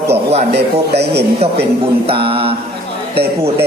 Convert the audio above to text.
บอกว่าได้พบได้เห็นก็เป็นบุญตา ได้พูดได้